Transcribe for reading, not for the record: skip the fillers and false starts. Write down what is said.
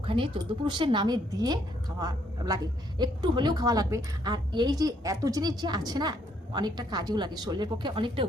ওখানে 14 পুরুষের নামে দিয়ে খাওয়া লাগে, একটু হলেও খাওয়া লাগবে। আর এই যে এত জিনিস যে আছে না, অনেকটা কাজেও লাগে, শরীরের পক্ষে অনেকটা।